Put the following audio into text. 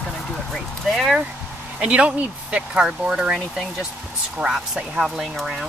Gonna do it right there. And you don't need thick cardboard or anything, just scraps that you have laying around.